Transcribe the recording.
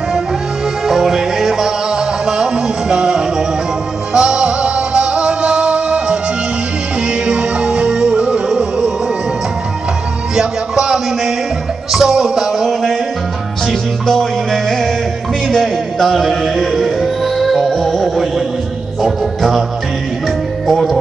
取れば涙の花が散る。やっぱりね、そうだろうね、しんどいね、未練だね。おいおかき。